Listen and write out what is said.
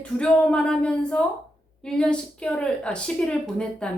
두려워만 하면서 1년 10개월을, 10일을 보냈다면.